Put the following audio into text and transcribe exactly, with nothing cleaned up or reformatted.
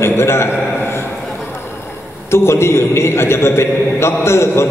หนึ่งก็ได้ ทุกคนที่อยู่ตรงนี้อาจจะไปเป็นด็อกเตอร์คน